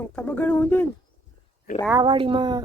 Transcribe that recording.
તો બગડવું જોઈએ ને. એટલે આ વાડીમાં.